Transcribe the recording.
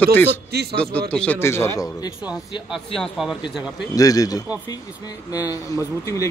230 horse power, 180 horse power के जगह पे। जी जी जी। तो काफ़ी इसमें मजबूती मिलेगी।